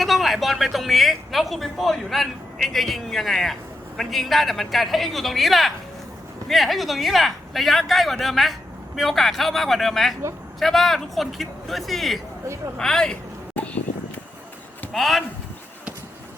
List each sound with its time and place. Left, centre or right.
0.0 s speech: centre
13.6 s a sound: left
14.9 s speech: centre